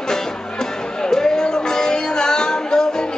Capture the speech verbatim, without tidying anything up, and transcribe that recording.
Well, the man I'm loving.